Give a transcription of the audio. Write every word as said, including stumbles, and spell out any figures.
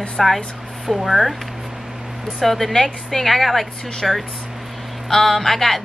Size four. So the next thing, I got like two shirts. Um, I got